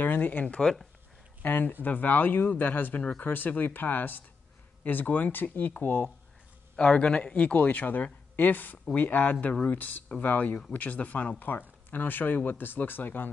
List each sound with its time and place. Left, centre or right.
0.0 s speech: left
3.0 s a man's voice: left
3.3 s speech: left
6.8 s a man's voice: left